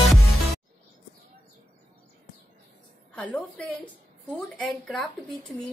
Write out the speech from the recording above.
Hello friends, food and craft with.